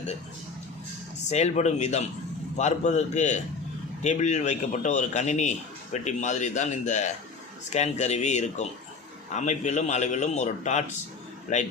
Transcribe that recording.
செயல்படும் விதம்: பார்ப்பதற்கு டேபிளில் வைக்கப்பட்ட ஒரு கணினி பெட்டி மாதிரி தான் இந்த ஸ்கேன் கருவி இருக்கும். அமைப்பிலும் அளவிலும் ஒரு டார்ச் லைட்.